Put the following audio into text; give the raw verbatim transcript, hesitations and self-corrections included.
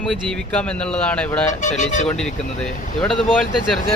നമുക്ക് ജീവിക്കാം എന്നുള്ളതാണ് ഇവിടെ തെളിയിച്ചുകൊണ്ടിരിക്കുന്നത്. ഇവിടെ ഇതുപോലത്തെ ചെറിയ.